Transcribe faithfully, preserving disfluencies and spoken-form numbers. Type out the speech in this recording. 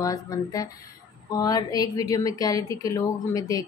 बनता है। और एक वीडियो में कह रही थी कि लोग हमें देख।